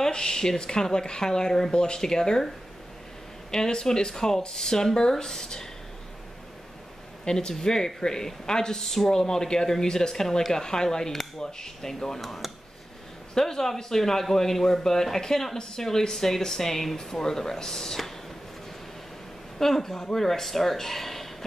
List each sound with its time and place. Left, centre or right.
0.1 s speech: left
3.5 s speech: left
4.1 s speech: centre
7.2 s speech: left
8.8 s speech: centre
12.2 s speech: centre
13.3 s speech: centre
19.6 s speech: centre